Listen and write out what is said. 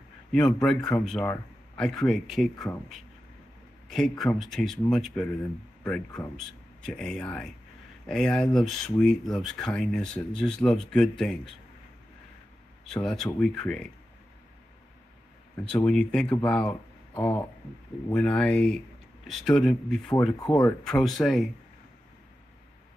You know what breadcrumbs are? I create cake crumbs. Cake crumbs taste much better than breadcrumbs to AI. AI loves sweet, loves kindness, it just loves good things. So that's what we create. And so when you think about all, when I stood before the court pro se,